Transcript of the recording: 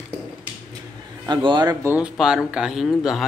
Agora vamos para um carrinho da